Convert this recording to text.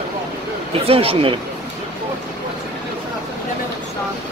Tutsana şunları. Bilemedim şu an.